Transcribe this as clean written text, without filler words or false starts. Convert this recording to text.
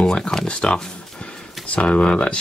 All that kind of stuff. So that's